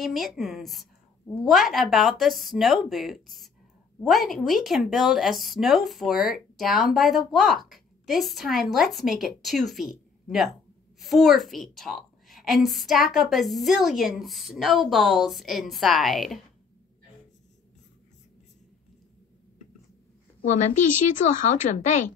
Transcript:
Mittens. What about the snow boots? When we can build a snow fort down by the walk. This time, let's make it 2 feet. No, 4 feet tall, and stack up a zillion snowballs inside. 我们必须做好准备。